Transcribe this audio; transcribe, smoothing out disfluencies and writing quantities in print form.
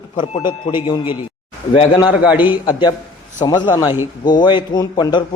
फरफटत पुढे घेऊन गेली. वॅगनार गाडी अद्याप समजला नाही. गोवा येथून पंढरपूर.